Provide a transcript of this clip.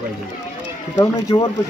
چې ته نه چې اور.